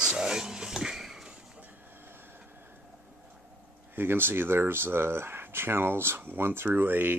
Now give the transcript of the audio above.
Side. You can see there's channels 1 through 8.